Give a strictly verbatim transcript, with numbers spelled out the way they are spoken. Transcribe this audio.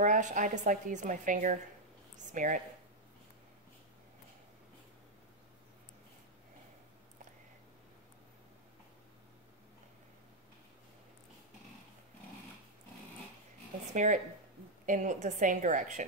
Brush, I just like to use my finger, smear it. And smear it in the same direction.